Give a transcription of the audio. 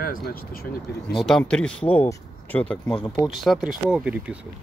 Значит, еще не переписано. Ну там три слова. Что так можно? Полчаса три слова переписывать.